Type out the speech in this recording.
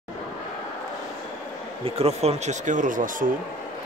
Mikrofon Českého rozhlasu.